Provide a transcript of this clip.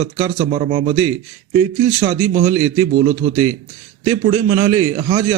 सत्कार समारंभामध्ये येथील शादी महल येथे बोलत होते. ते पुढे म्हणाले, हा जे.